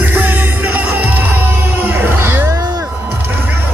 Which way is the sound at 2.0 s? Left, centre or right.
Right.